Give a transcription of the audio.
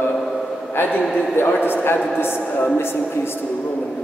The artist added this missing piece to the room. And